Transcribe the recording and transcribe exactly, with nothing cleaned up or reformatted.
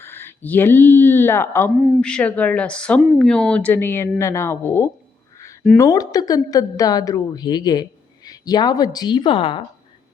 ಎಲ್ಲ ಅಂಶಗಳ ಸಂಯೋಜನೆಯನ್ನು ನಾವು ನೋಡ್ತಕ್ಕಂಥದ್ದಾದರೂ ಹೇಗೆ? ಯಾವ ಜೀವ?